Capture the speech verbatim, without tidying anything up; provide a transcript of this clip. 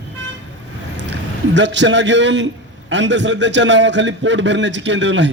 दक्षिणा घेऊन अंधश्रद्धेच्या नावाखाली पोट भरण्याचे केंद्र नाही.